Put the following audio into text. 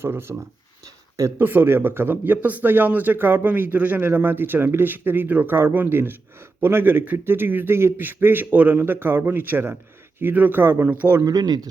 Sorusuna. Evet, bu soruya bakalım. Yapısında yalnızca karbon ve hidrojen elementi içeren bileşiklere hidrokarbon denir. Buna göre kütlece %75 oranında karbon içeren hidrokarbonun formülü nedir?